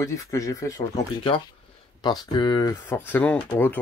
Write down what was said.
Modif que j'ai fait sur le camping-car, parce que forcément,